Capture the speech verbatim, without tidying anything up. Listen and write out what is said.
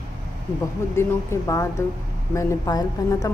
बहुत दिनों के बाद मैंने पायल पहना था।